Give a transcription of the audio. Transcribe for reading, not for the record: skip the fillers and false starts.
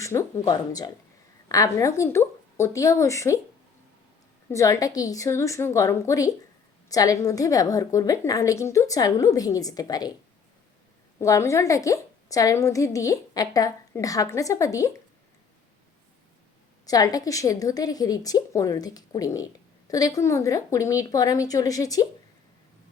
উষ্ণ গরম জল। আপনারাও কিন্তু অতি অবশ্যই জলটাকে ঈষদুষ্ণ গরম করেই চালের মধ্যে ব্যবহার করবেন, নাহলে কিন্তু চালগুলো ভেঙে যেতে পারে। গরম জলটাকে চালের মধ্যে দিয়ে একটা ঢাকনা চাপা দিয়ে চালটাকে সেদ্ধ হতে রেখে দিচ্ছি 15 থেকে 20 মিনিট। তো দেখুন বন্ধুরা, 20 মিনিট পর আমি চলে এসেছি।